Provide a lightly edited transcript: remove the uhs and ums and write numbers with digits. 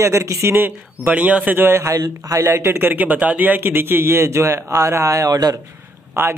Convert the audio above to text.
अगर किसी ने बढ़िया से जो है हाईलाइटेड करके बता दिया है कि देखिए ये जो है आ रहा है ऑर्डर, आ।